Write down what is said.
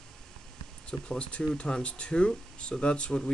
So plus 2 times 2. So that's what we